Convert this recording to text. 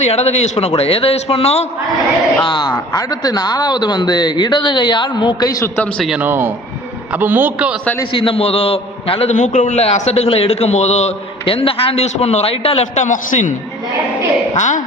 இடது கை யூஸ் பண்ணக்கூடாது. எதை யூஸ் பண்ணணும்? அடுத்து நாலாவது வந்து இடது கையால் மூக்கை சுத்தம் செய்யணும். அப்போ மூக்கை சளி சீந்தும் போதோ அல்லது மூக்கில் உள்ள அசடுகளை எடுக்கும் போதோ எந்த ஹேண்ட் யூஸ் பண்ணணும்? ரைட்டா லெஃப்டா மொஹ்சின்?